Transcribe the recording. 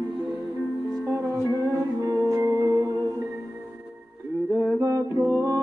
사랑해요. 그대가.